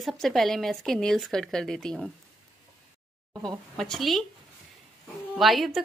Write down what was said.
सबसे पहले मैं इसके नेल्स कट कर देती हूँ। ओहो, मछली, why you have the